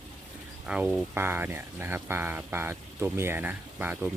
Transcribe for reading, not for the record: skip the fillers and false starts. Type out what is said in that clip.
เอาปลาเนี่ยนะครับปลาตัวเมียนะปลาตัว